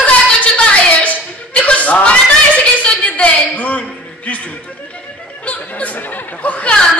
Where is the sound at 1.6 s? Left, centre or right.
Left.